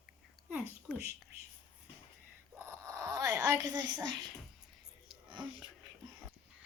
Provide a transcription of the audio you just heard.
Ha, squish'miş. Ay arkadaşlar.